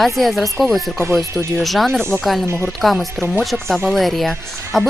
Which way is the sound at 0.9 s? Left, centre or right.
Right.